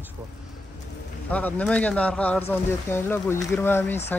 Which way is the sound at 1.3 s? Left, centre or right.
Centre.